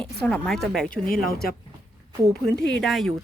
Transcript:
สำหรับไม้ตะแบกชุดนี้เราจะ ปูพื้นที่ได้อยู่